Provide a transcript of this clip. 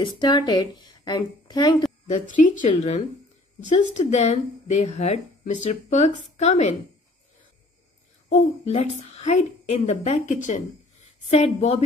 Started and thanked the three children. Just then they heard Mr. Perks come in. "Oh, let's hide in the back kitchen," said Bobby.